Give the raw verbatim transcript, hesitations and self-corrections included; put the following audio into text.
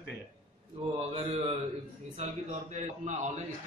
हैं। वो अगर मिसाल के तौर पे अपना ऑनलाइन।